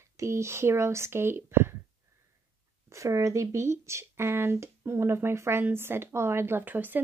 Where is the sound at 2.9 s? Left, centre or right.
Right.